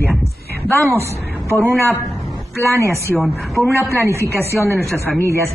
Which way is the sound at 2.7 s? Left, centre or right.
Right.